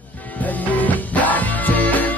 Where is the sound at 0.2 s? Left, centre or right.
Left.